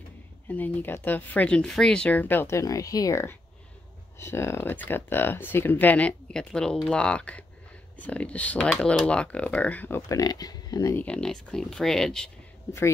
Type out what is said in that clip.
And then you got the fridge and freezer built in right here. So it's got the, so you can vent it. You got the little lock. So you just slide the little lock over, open it, and then you got a nice clean fridge and freezer.